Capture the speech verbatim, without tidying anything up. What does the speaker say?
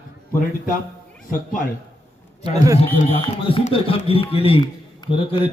परिणिता सकपाळ चढण्यासाठी सज्ज होते. आपण सुंदर कामगिरी केली खरोखर.